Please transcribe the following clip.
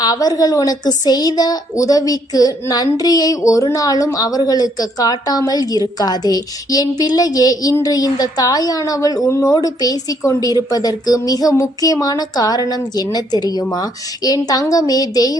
அவர்கள் உனக்கு செய்த உதவிக்கு நன்றியை ஒரு நாளும் அவர்களுக்கு காட்டாமல் இருக்காதே. என் பிள்ளையே, இன்று இந்த தாயானவள் உன்னோடு பேசிக் கொண்டிருப்பதற்கு மிக முக்கியமான காரணம் என்ன தெரியுமா? என் தங்கமே, தெய்வ.